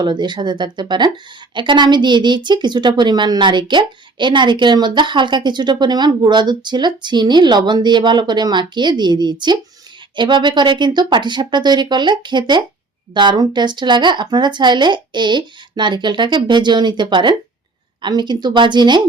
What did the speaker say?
দিয়ে সাথে থাকতে পারেন। এখানে আমি দিয়ে দিয়েছি কিছুটা পরিমাণ নারিকেল। এই নারিকেলের মধ্যে হালকা কিছুটা পরিমাণ গুঁড়া দুধ ছিল, চিনি, লবণ দিয়ে ভালো করে মাখিয়ে দিয়ে দিয়েছি। এভাবে করে কিন্তু পাটিসাপটা তৈরি করলে খেতে দারুণ টেস্ট লাগে। আপনারা চাইলে এই নারিকেলটাকে ভেজেও নিতে পারেন। আমি কিন্তু বাজি নেই।